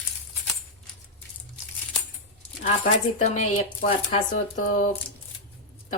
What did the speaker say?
આ ભાજી તમે એકવાર ખાશો તો.